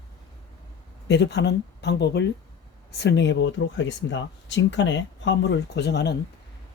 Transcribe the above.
매듭하는 방법을 설명해 보도록 하겠습니다. 짐칸에 화물을 고정하는